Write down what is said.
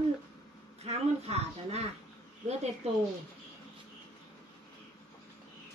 หางมันขาดอะนะเหลือแต่โต